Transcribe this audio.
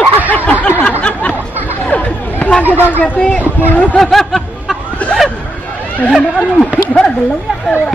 Lagi. Jadi kan ora gelem ya.